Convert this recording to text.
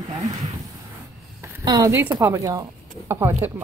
Okay. These will probably go. I'll probably put them.